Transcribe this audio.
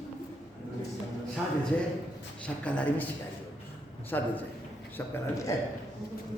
Sadece şapkalarımızı çıkarıyoruz. Sadece şapkalarımızı, evet.